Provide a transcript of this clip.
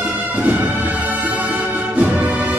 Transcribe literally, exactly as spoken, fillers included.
(no speech)